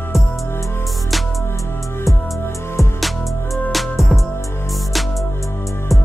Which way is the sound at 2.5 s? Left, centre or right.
Left.